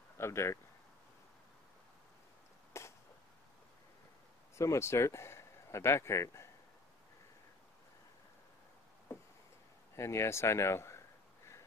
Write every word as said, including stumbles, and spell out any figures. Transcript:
Of dirt. So much dirt, my back hurt. And yes, I know,